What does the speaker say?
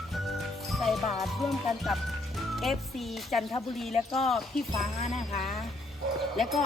ใส่บาตรร่วมกันกับ FC จันทบุรีแล้วก็พี่ฟ้านะคะ แล้วก็